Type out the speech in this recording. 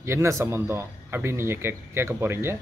என்ன சம்மந்தம் அப்படின்னு நீங்கள் கேட்க போகிறீங்க.